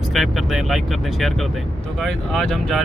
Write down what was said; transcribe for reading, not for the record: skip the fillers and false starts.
Subscribe कर दें, like कर दें, शेयर कर दें। तो गाइस आज हम जा